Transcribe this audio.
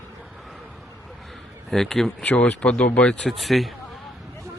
Яким чогось подобається цей.